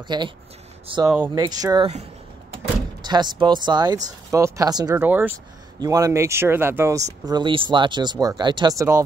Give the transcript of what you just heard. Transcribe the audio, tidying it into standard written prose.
Okay, so make sure, test both sides, both passenger doors. You want to make sure that those release latches work. I tested all.